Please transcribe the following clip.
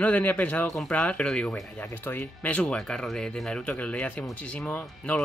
No tenía pensado comprar, pero digo, venga, ya que estoy, me subo al carro de Naruto, que lo leí hace muchísimo. No lo